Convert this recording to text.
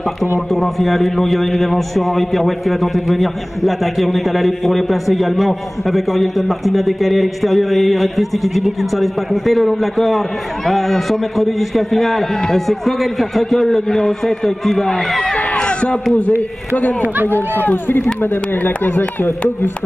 Partons dans le tournant final, une longueur et demie d'avance sur Henri Pirouette qui va tenter de venir l'attaquer. On est à la lutte pour les places également avec Orielton Martina décalé à l'extérieur et Red Fist qui dit qui ne s'en laisse pas compter le long de la corde. 100 mètres de jusqu'à finale, c'est Kogen Vertrekel, le numéro 7, qui va s'imposer. Kogen Vertrekel s'impose. Philippine Madame, la casaque d'Augustin.